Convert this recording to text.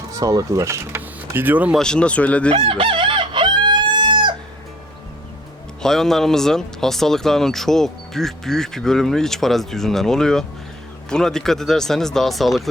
Sağlıklılar. Videonun başında söylediğim gibi hayvanlarımızın hastalıklarının çok büyük büyük bir bölümünü iç parazit yüzünden oluyor. Buna dikkat ederseniz daha sağlıklı.